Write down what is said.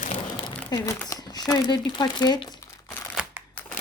Evet, şöyle bir paket.